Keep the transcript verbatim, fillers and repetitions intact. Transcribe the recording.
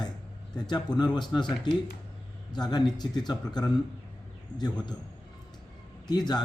आहे, त्याच्या पुनर्वसनासाठी जागा निश्चितीचं प्रकरण जे होतं, ती जागा.